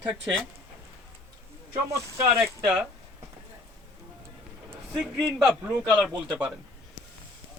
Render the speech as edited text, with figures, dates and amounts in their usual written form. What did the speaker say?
থাকছে চমৎকার একটা সি গ্রিন বা ব্লু কালার বলতে পারেন।